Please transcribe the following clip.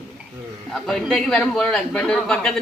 அப்ப இன்றைக்கு வரும் போல ஒரு பக்கத்து.